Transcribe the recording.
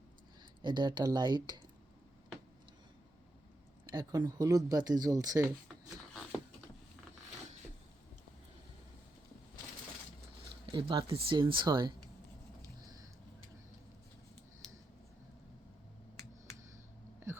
এটা একটা লাইট। এখন হলুদ বাতি জ্বলছে। এই বাতি চেঞ্জ হয়।